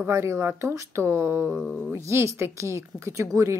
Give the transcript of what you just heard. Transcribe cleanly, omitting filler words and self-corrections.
Говорила о том, что есть такие категории.